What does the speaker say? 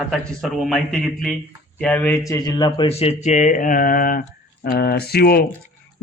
भाताची सर्व माहिती घेतली. त्यावेळेचे जिल्हा परिषदचे CO.